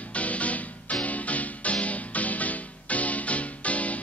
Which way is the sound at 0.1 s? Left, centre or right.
Left.